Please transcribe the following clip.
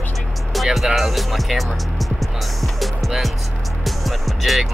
Yeah, but then I lose my camera, my lens, my jig.